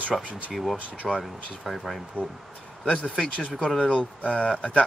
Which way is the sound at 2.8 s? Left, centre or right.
Centre.